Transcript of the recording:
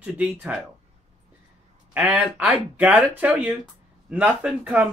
To detail. And I gotta tell you, nothing comes